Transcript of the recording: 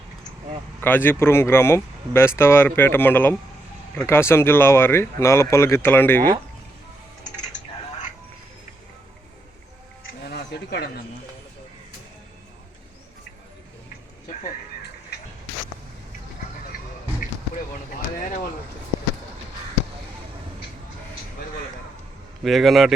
కాజీపురం గ్రామం, బేస్తవారిపేట మండలం, ప్రకాశం జిల్లా వారి నాలుపల్లి గిత్తలండి ఇవి. నేను చెట్టు కాడ ఉన్నాను, చెప్పు. వేగనాటి.